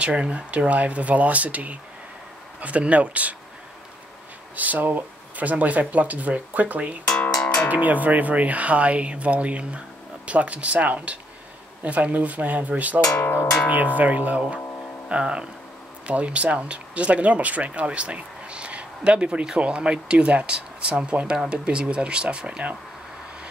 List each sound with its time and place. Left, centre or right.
0.0 s speech: right
4.6 s speech: right
13.2 s music: left
13.9 s speech: right